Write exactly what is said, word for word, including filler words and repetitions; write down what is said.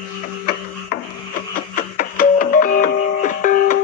(no speech)